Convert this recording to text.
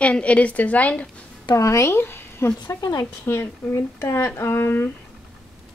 And it is designed by, one second, I can't read that.